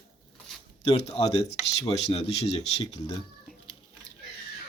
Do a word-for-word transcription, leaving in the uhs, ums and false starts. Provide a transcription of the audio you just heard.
dört adet kişi başına düşecek şekilde.